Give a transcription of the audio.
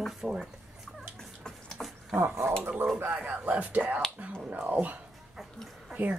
Go for it. Uh-oh, the little guy got left out. Oh, no. Here.